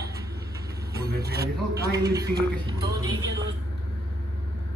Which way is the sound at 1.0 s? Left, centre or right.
Right.